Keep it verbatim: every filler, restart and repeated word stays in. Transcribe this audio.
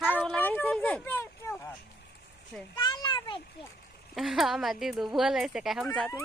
હાર ઓલા નહીં થઈ જાય. આમાં દીદું બોલે છે, કઈ સમજાતું.